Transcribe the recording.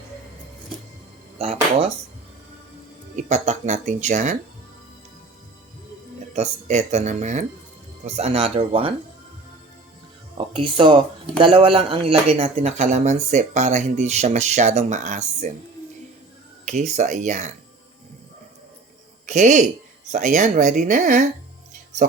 Tapos, ipatak natin dyan. Tapos, eto naman. Tapos, another one. Okay, so, dalawa lang ang ilagay natin na kalamansi para hindi siya masyadong maasim. Okay, so, ayan. Okay, so, ayan, ready na. So,